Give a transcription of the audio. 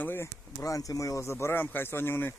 Вранці ми його заберемо, хай сьогодні вони.